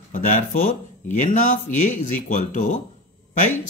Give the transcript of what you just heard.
Therefore, n of A is equal to pi.